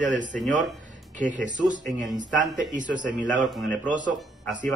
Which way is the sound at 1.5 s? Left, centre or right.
Right.